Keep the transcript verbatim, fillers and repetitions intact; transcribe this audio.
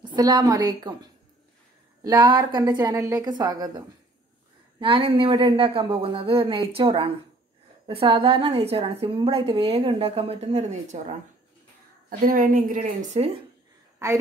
അസ്സലാമു അലൈക്കും. എല്ലാവർക്കും എന്റെ ചാനലിലേക്ക് സ്വാഗതം. ഞാനിന്നിവിടെ ഉണ്ടാക്കാൻ പോകുന്നത് നെയ്ച്ചോറാണ്. സാധാരണ നെയ്ച്ചോറാണ്, സിമ്പിളായിട്ട് വേഗം ഉണ്ടാക്കാൻ പറ്റുന്ന ഒരു നെയ്ച്ചോറാണ്. അതിന് വേണ്ട ഇൻഗ്രീഡിയൻസ്: അരി.